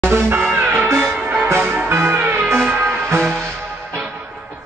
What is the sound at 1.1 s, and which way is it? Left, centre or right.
Music, centre.